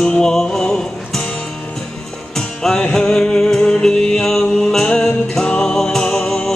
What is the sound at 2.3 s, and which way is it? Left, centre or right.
Music, centre.